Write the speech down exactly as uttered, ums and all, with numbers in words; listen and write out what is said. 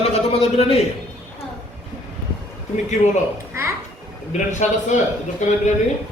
কত মজা বিরিয়ানি। তুমি কি বলো? হ্যাঁ। বিরিয়ানি স্বাদ আছে দোকানের বিরিয়ানি?